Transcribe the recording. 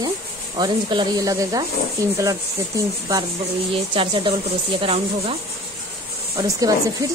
Orange colour ये लगेगा, 3 colour से 3 बार ये 4-4 डबल क्रोशिया का राउंड होगा। और उसके बाद से फिर।